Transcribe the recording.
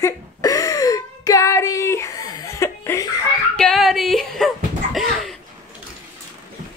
Gertie! Gertie!